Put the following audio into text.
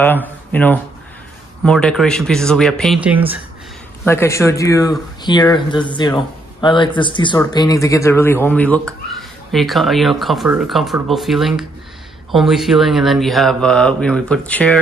You know, more decoration pieces. So we have paintings, like I showed you here. This is, you know, I like these sort of paintings. They give a really homely look, you know, comfortable feeling, homely feeling. And then you have, you know, we put chairs.